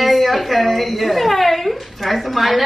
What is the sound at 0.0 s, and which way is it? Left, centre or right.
Speech, centre.